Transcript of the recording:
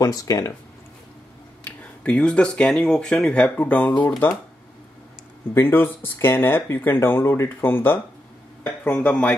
OpenScanner. To use the scanning option, you have to download the Windows Scan app. You can download it from the